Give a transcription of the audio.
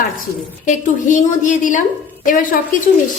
দারচিনি, একটু হিংও দিয়ে দিলাম। এবার সবকিছু মিশিয়ে।